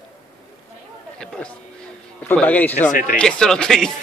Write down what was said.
E basta. E poi magari ci sono Che sei triste. Che sono triste.